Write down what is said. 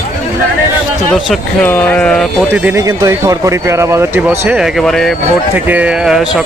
তো দর্শক, প্রতিদিনই কিন্তু এই খড়খড়ি পেয়ারা বাজারটি বসে, একেবারে ভোর থেকে সকাল।